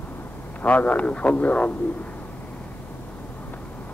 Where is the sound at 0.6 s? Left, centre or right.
Left.